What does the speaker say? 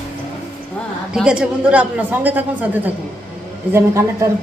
ঠিক আছে বন্ধুরা, আপনার সঙ্গে থাকুন, সাথে থাকুন। এই যে আমি কানেরটার।